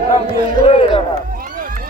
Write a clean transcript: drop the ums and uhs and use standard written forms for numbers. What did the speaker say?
น้ำยิงเลยนะครับ